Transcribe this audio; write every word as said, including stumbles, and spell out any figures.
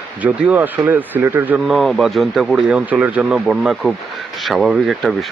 যদিও আসলে সিলেটের জন্য বা জৈন্তাপুর এই অঞ্চলের জন্য বন্যা খুব স্বাভাবিক একটা বিষয়।